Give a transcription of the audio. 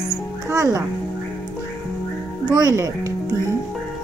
Color. Violet. V.